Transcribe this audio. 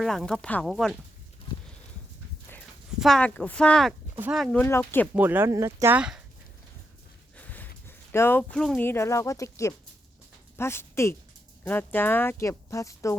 หลังก็เผาก่อน ฟากนู้นเราเก็บหมดแล้วนะจ๊ะ เดี๋ยวพรุ่งนี้เดี๋ยวเราก็จะเก็บพลาสติกนะจ๊ะ เก็บพลาสตง